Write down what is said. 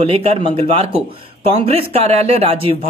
लेकर मंगलवार को कांग्रेस कार्यालय राजीव।